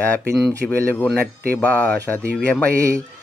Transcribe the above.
వ్యాపించి వెలుగునట్టి భాష దివ్యమై.